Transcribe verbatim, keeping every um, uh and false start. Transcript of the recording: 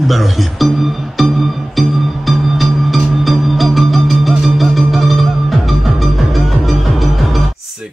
براهین. Sick.